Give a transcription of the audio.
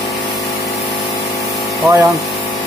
Bye, Jan.